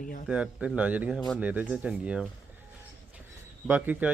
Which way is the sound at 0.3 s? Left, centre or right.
Centre.